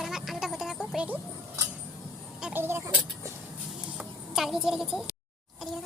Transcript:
আমার আলুটা হতে থাকুক রেডি। এদিকে দেখো, আমি চাল ভিজিয়ে রেখেছি। এদিকে।